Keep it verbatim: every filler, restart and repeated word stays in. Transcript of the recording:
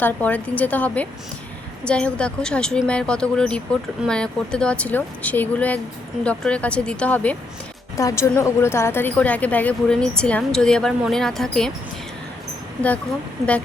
তার পরের দিন যেতে হবে। যাই হোক, দেখো শাশুড়ি মায়ের কতগুলো রিপোর্ট মানে করতে দেওয়া ছিল, সেইগুলো এক ডক্টরের কাছে দিতে হবে। তার জন্য ওগুলো তাড়াতাড়ি করে আগে ব্যাগে ভরে নিচ্ছিলাম, যদি আবার মনে না থাকে। দেখো ব্যাগ।